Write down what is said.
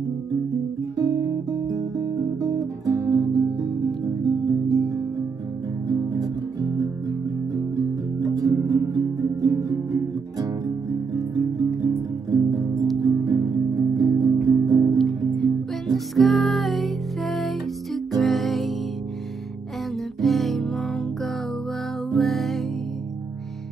When the sky fades to gray and the pain won't go away.